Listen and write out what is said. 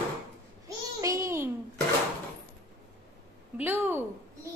Pink, blue.